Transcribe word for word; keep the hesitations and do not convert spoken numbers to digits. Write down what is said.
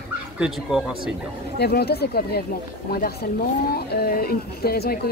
que du corps enseignant. La volonté, c'est quoi brièvement? Moins d'harcèlement, euh, une, des raisons économiques.